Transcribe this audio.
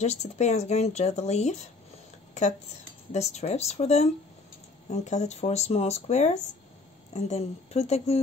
Just the parents going to draw the leaf, cut the strips for them and cut it for small squares, and then put the glue.